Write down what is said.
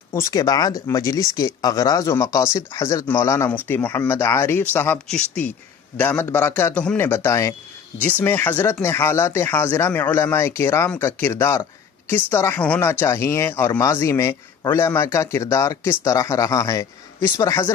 उसके बाद मजलिस के अगराज़ व मकासिद हज़रत मौलाना मुफ्ती मोहम्मद आरिफ साहब चिश्ती दामत बरकातुहुम ने बताएँ, जिसमें हज़रत ने हालात हाज़िरा में उलमाए किराम का किरदार किस तरह होना चाहिए और माज़ी में उलमा का किरदार किस तरह रहा है। इस पर हज़रत।